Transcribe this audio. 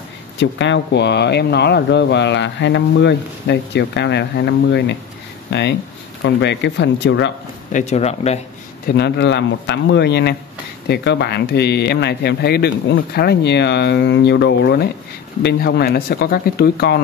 Chiều cao của em nó là rơi vào là 250. Đây, chiều cao này là 250 này. Đấy. Còn về cái phần chiều rộng, đây chiều rộng đây thì nó là 180 nha anh em. Thì cơ bản thì em này thì em thấy đựng cũng được khá là nhiều đồ luôn đấy. Bên hông này nó sẽ có các cái túi con.